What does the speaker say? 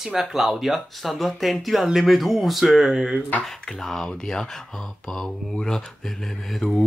Insieme a Claudia, stando attenti alle meduse. Claudia ha paura delle meduse.